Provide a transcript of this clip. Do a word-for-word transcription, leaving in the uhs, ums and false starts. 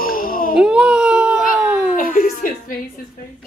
Whoa! His face, his face.